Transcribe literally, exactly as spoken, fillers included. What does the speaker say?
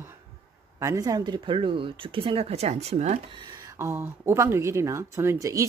많은 사람들이 별로 좋게 생각하지 않지만 어, 오박 육 일이나 저는 이제 이